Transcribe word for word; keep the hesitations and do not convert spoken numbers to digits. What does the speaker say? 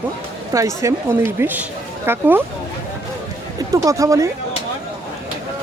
প্রায় সেম উনিশ বিশ। কাকু, একটু কথা বলি।